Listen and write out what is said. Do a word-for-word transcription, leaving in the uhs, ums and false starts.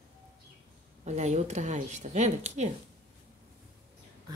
Olha aí outra raiz, tá vendo aqui, ó?